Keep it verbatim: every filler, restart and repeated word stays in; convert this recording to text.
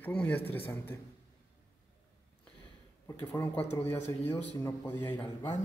Fue muy estresante, porque fueron cuatro días seguidos y no podía ir al baño.